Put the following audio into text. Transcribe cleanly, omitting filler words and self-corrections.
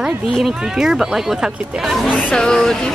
I be any creepier? But like, look how cute they are. So do you